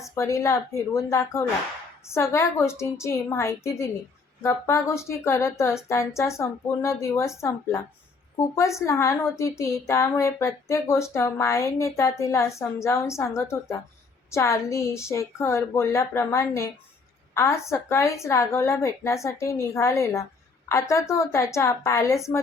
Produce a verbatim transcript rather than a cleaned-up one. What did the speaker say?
परीला फिरवून दाखवला. सगळ्या गोष्टींची माहिती दिली. गप्पागोष्टी करतच त्यांचा संपूर्ण दिवस संपला. खूपच लहान होती ती, त्यामुळे प्रत्येक गोष्ट मायेने त्या तिला समजावून सांगत होत्या. चार्ली शेखर बोलल्याप्रमाणे आज सकाळीच राघवला भेटण्यासाठी निघालेला. आता तो त्याच्या पॅलेसमध्ये.